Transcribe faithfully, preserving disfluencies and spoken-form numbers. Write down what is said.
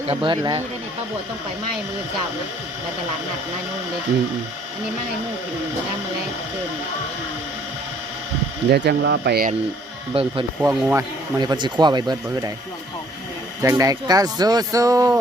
ก็เบิดแล้ว นี่ป้าบัวต้องไปไหม้มือเจ้านะไปตลาดนัดนายุ่งเลย อืมอืม อันนี้มาให้หมู่กินน้ำแมลงเกิน เดี๋ยวจังรอไปอันเบิ่งเพิ่นคั่วงัวมื้อนี้เพิ่นสิคั่วไว้เบิดบ่คือใด จังใดก็สู้